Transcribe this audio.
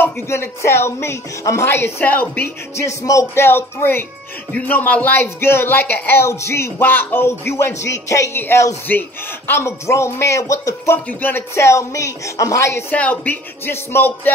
You gonna tell me? I'm high as hell, B. Just smoked L3. You know my life's good like a LG, YOUNGKELZ. I'm a grown man, what the fuck you gonna tell me? I'm high as hell, B. Just smoked